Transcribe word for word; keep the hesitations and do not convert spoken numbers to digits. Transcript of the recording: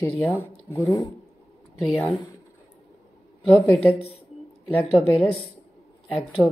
Guru Priyan, probiotics, lactobacillus. Acto.